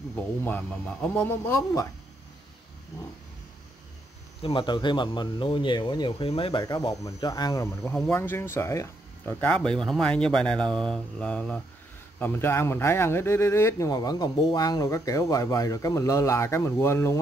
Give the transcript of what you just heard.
Vụ mà ốm ốm ốm ốm vậy. Nhưng mà từ khi mà mình nuôi nhiều quá, nhiều khi mấy bầy cá bột mình cho ăn rồi mình cũng không quán xuyến sể, rồi cá bị mình không hay. Như bài này là mình cho ăn mình thấy ăn ít ít ít ít nhưng mà vẫn còn bu ăn rồi các kiểu vài vài, rồi cái mình lơ là cái mình quên luôn.